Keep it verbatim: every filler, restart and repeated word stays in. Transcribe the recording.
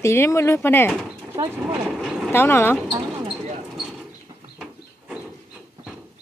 Tí đến một luôn nè. Tao nào đó.